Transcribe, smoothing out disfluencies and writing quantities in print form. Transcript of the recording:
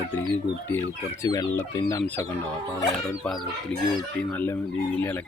പാത്രത്തിലേക്ക് കൂട്ടി കുറച്ച് വെള്ളത്തിന്റെ അംശമൊക്കെ ഉണ്ടാവും. അപ്പോൾ വേറൊരു പാത്രത്തിലേക്ക് കൂട്ടി നല്ല രീതിയിൽ ഇളക്കി.